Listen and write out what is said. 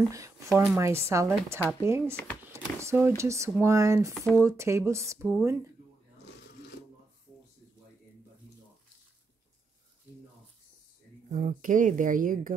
For my salad toppings. So just 1 full tablespoon. Okay, there you go.